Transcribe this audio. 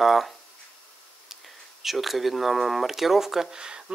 Четко видна маркировка.